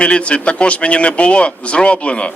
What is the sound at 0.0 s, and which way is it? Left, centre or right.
Speech, left.